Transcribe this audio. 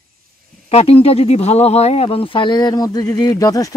কাটিংটা যদি ভালো হয় এবং সাইলেজের মধ্যে যদি যথেষ্ট